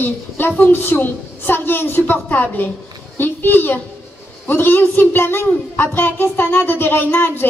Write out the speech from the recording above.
La foncion sariá insuportabla. Li filhas, voudriáu simplament, après aquesta annada de reinatge,